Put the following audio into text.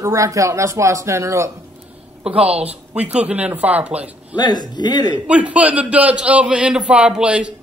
The rack out. That's why I'm standing up. Because we cooking in the fireplace. Let's get it. We putting the Dutch oven in the fireplace.